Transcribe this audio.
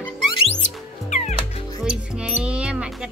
អង្គុយស្ងៀមម៉ាក់ចិត្ត។